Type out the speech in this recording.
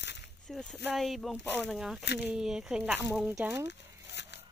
សួស្តីបងប្អូនទាំងអស់គ្នាឃើញដាក់មុងអញ្ចឹង។